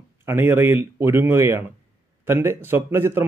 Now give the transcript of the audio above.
അണിയറയിൽ ഒരുങ്ങുകയാണ്. തന്റെ സ്വപ്നചിത്രം.